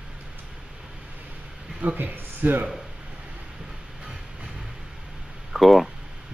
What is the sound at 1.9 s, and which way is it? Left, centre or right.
Speech, right.